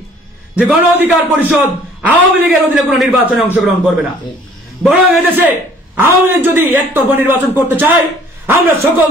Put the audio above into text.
যে গণ অধিকার পরিষদ আওয়ামী লীগের অধীনে কোনো নির্বাচনে অংশগ্রহণ করবে না, বরং এদেশে আওয়ামী লীগ যদি একতরফা নির্বাচন করতে চায়, আমরা সকল।